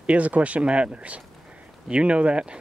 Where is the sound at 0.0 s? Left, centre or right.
Right.